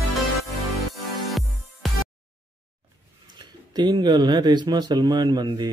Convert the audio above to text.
तीन गर्ल हैं, रेशमा, सलमा एंड मंदी।